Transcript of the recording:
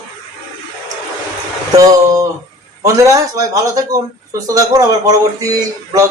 তো বন্ধুরা সবাই ভালো থাকুন, সুস্থ থাকুন। আবার পরবর্তী ব্লগ।